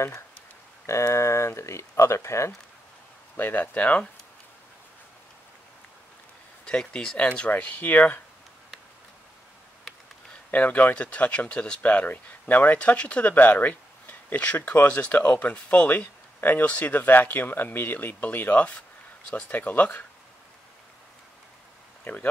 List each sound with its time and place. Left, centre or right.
0.8 s speech: left
3.3 s speech: left
6.6 s speech: centre
10.5 s speech: left
12.7 s speech: left
13.3 s speech: left
22.0 s speech: left